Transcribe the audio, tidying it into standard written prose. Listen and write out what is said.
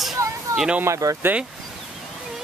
You know my birthday?